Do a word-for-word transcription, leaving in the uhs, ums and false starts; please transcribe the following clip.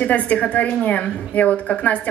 Читать стихотворение. Я вот как Настя.